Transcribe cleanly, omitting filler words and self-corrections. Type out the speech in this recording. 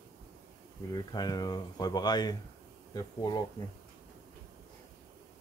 Ich will keine Räuberei hervorlocken.